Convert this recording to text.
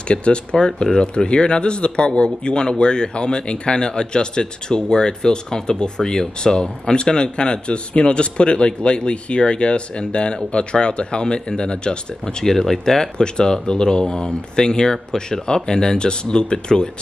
Get this part, put it up through here. Now this is the part where you want to wear your helmet and kind of adjust it to where it feels comfortable for you. So I'm just going to kind of just, you know, just put it like lightly here, I guess, and then I'll try out the helmet and then adjust it. Once you get it like that, push the little thing here, push it up, and then just loop it through it.